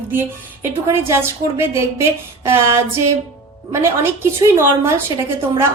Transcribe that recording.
দিয়ে একটুখানি জাজ করবে, দেখবে যে মানে অনেক কিছুই নর্মাল, সেটাকে তোমরা।